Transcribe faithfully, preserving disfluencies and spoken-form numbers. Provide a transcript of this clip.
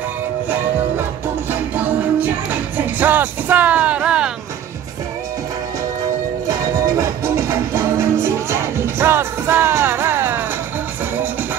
첫사랑. 첫사랑.